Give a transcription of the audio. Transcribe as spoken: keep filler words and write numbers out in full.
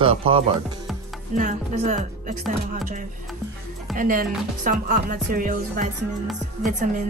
That a power bank? No, there's a external hard drive. And then some art materials, vitamins, vitamins.